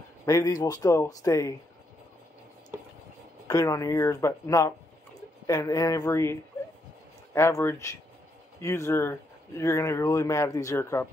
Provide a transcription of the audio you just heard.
Maybe these will still stay good on your ears, but not, and every average user, you're going to be really mad at these earcups.